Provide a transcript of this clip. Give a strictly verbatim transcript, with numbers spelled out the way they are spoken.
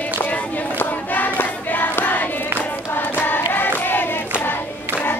Песню громко заспявалі, гаспадара велічалі.